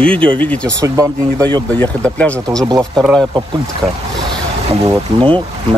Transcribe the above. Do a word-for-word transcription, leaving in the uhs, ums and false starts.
Видео, видите, судьба мне не дает доехать до пляжа. Это уже была вторая попытка. Вот, ну,